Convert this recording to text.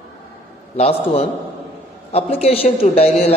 Last one, application to daily.